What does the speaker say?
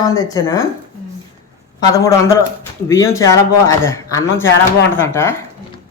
తెచ్చాను 1300. బియ్యం చాలా అదే అన్నం చాలా బాగుంటుందంట.